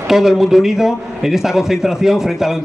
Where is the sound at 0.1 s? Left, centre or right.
Centre.